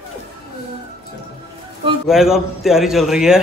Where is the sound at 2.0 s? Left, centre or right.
Centre.